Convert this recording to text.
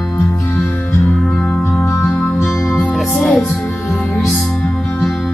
Since years.